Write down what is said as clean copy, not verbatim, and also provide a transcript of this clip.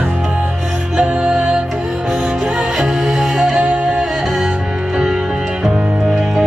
Love you, yeah.